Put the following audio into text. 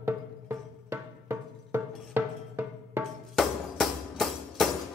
(no speech)